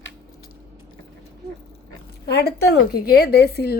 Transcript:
അടുത്ത നോക്കിക്കേ, ദേ.